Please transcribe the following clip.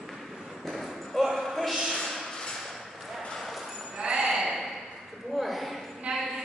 Oh, push. Good. Good boy. Now you.